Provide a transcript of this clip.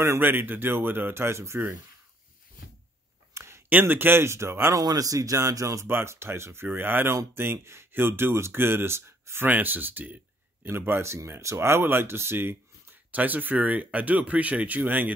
And ready to deal with Tyson Fury. In the cage, though, I don't want to see Jon Jones box Tyson Fury. I don't think he'll do as good as Francis did in a boxing match. So I would like to see Tyson Fury. I do appreciate you and your